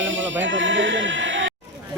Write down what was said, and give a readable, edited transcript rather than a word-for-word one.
ભાઈ.